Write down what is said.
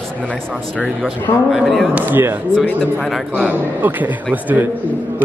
And then I saw a story of you watching all my videos. Yeah. So we need to plan our collab. Okay, let's do it.